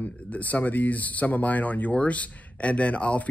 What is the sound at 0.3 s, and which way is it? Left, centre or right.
A man's voice, left.